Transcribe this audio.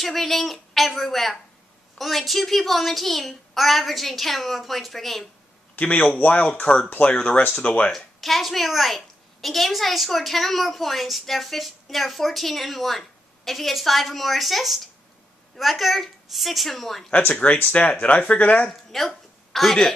Contributing everywhere. Only 2 people on the team are averaging 10 or more points per game. Give me a wild card player the rest of the way. Cashmere Wright. In games that he scored 10 or more points, they're 14-1. If he gets 5 or more assists, record 6-1. That's a great stat. Did I figure that? Nope. Who did?